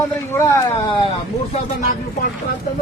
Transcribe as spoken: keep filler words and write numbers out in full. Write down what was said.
ಅಂದ್ರೆ ಇವರ ಮೂರ್ ಸಾವಿರದ ನಾಲ್ಕುನೂರು ಕೊಟ್ರ ಅಂತಂದ್ರೆ.